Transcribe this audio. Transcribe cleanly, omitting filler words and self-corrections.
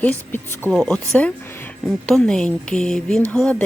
Якийсь під скло. Оце тоненький, він гладенький.